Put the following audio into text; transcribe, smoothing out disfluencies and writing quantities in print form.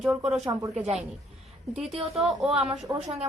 জোর করে সম্পর্কে যাইনি। দ্বিতীয়ত, ও ওর সঙ্গে।